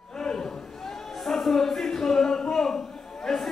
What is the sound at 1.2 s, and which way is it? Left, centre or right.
Music, centre.